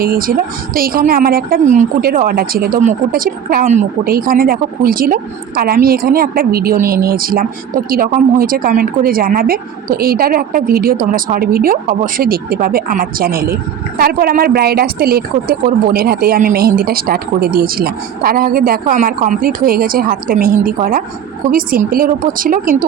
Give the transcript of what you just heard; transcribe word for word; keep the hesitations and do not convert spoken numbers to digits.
গিয়েছিলো। তো এখানে আমার একটা মুকুটেরও অর্ডার ছিল, তো মুকুটটা ছিল ক্রাউন মুকুট। এইখানে দেখো খুলছিল, আর আমি এখানে একটা ভিডিও নিয়ে নিয়েছিলাম। তো কীরকম হয়েছে কমেন্ট করে জানাবে। তো এইটারও একটা ভিডিও তোমরা শর্ট ভিডিও অবশ্যই দেখতে পাবে আমার চ্যানেলে। তারপর আমার ব্রাইড আসতে লেট করতে ওর বোনের হাতেই আমি মেহেন্দিটা স্টার্ট করে দিয়েছিলাম। তার আগে দেখো আমার কমপ্লিট হয়ে গেছে হাতটা মেহেন্দি করা। খুবই সিম্পলের ওপর ছিল কিন্তু।